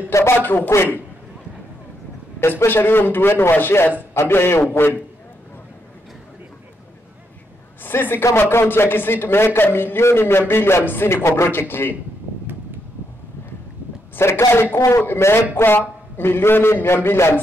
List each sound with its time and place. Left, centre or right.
0.4 s a man's voice: left
2.4 s a man's voice: left
7.8 s a woman's voice: left
14.1 s a man's voice: left